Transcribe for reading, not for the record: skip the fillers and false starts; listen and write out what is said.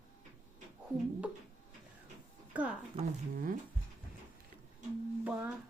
Хуб. Ка. Угу. Ба.